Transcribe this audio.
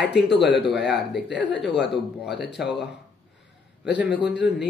I think तो गलत होगा यार, देखते हैं सच होगा तो बहुत अच्छा होगा। वैसे मेरे को तो नहीं।